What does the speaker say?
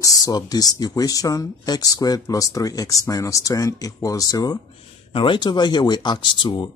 Solve this equation, x squared plus 3x minus 10 equals 0. And right over here, we asked to